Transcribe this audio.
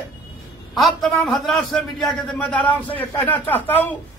आप तमाम हजरात से, मीडिया के जिम्मेदारान से ये कहना चाहता हूँ।